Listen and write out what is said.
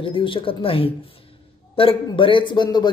देऊ शकत नाही. तर बरेच बंधू.